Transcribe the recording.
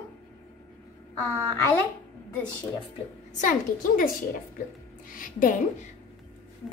I like this shade of blue. So I'm taking this shade of blue. Then